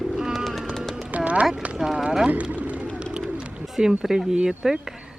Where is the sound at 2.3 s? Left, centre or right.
Right.